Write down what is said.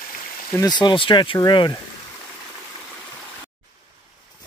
In this little stretch of road.